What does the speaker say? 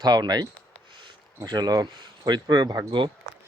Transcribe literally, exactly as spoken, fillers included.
কোথাও নাই। আসলে ফরিদপুরের ভাগ্য।